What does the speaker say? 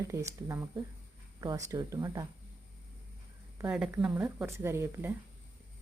ടേസ്റ്റിൽ നമുക്ക് റോസ്റ്റ് കിട്ടും കേട്ടോ. അപ്പോൾ ഇടയ്ക്ക് നമ്മൾ കുറച്ച് കറിവേപ്പില.